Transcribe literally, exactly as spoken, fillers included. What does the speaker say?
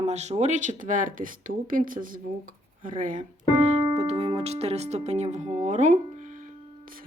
Мажорі четвертий ступінь — це звук ре. Будуємо чотири ступені вгору. Це